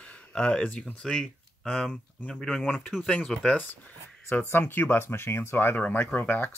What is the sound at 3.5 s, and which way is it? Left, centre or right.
Speech, left.